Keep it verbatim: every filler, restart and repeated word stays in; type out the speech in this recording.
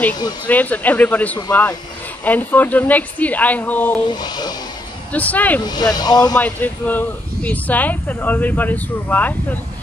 Good trips and everybody survived. And for the next year, I hope the same, that all my trips will be safe and everybody survive. And